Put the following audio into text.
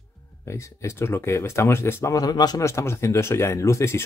¿Veis? Esto es lo que estamos, más o menos estamos haciendo eso ya en luces y